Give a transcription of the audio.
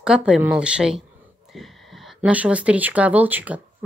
Капаем малышей. Нашего старичка-волчика.